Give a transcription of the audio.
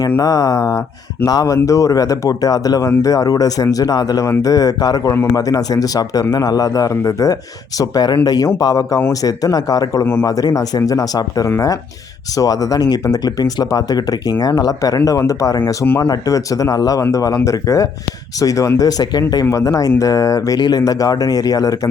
ஏன்னா நான் வந்து ஒரு விதை போட்டு அதில் வந்து அறுவடை செஞ்சு நான் அதில் வந்து காரக்குழம்பு மாதிரி நான் செஞ்சு சாப்பிட்டு இருந்தேன். நல்லா தான் இருந்தது. ஸோ பிரண்டையும் பாவக்காவும் சேர்த்து நான் காரக்குழம்பு மாதிரி நான் செஞ்சு நான் சாப்பிட்டு இருந்தேன். ஸோ அதை தான் நீங்கள் இப்போ இந்த கிளிப்பிங்ஸில் பார்த்துக்கிட்டு இருக்கீங்க. நல்லா பிரண்டை வந்து பாருங்கள், சும்மா நட்டு வச்சது நல்லா வந்து வளர்ந்துருக்கு. ஸோ இது வந்து செகண்ட் டைம் வந்து நான் இந்த வெளியில் இந்த கார்டன் ஏரியாவில் இருக்க.